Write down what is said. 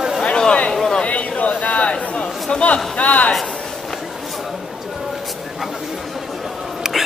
Right away. There you go. Nice. Come up. Nice.